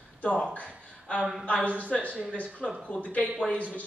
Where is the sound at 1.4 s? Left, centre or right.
Left.